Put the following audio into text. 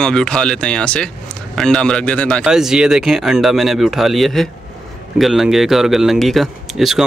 हम अभी उठा लेते हैं यहाँ से, अंडा हम रख देते हैं। ताकि ये देखें अंडा मैंने अभी उठा लिया है गलनंगे का और गलनंगी का। इसको।